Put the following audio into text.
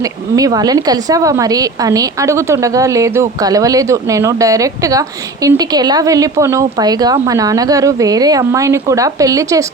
మీ వాళ్ళని కలిసావా మరి అని అడుగుతుండగా, లేదు కలవలేదు, నేను డైరెక్ట్గా ఇంటికి ఎలా వెళ్ళిపోను, పైగా మా నాన్నగారు వేరే అమ్మాయిని కూడా పెళ్లి.